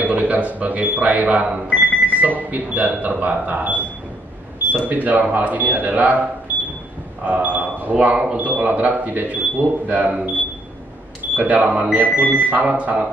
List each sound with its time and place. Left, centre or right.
0.0 s speech: right
7.2 s speech: right
11.3 s speech: right